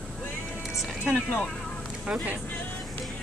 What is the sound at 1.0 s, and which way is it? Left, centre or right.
Speech, left.